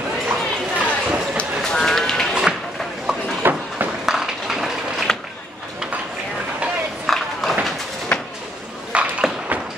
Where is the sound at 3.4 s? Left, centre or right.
Right.